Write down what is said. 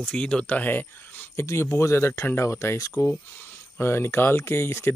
मुफीद होता है। एक तो ये बहुत ज़्यादा ठंडा होता है, इसको निकाल के इसके।